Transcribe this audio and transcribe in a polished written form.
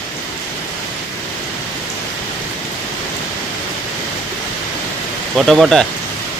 പോട്ടെ പോട്ടെ.